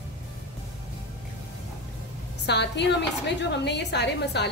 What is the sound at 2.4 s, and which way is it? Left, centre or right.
A woman's voice, left.